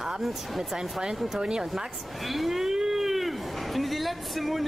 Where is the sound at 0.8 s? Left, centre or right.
Right.